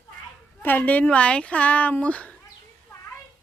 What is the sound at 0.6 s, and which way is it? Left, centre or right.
Speech, left.